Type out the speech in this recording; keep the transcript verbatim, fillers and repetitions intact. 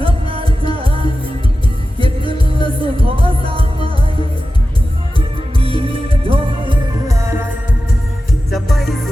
ทำงานจ้าง เก็บเงินและสู่ขอสาวไว้ มีเงินทองเมื่อไร จะไป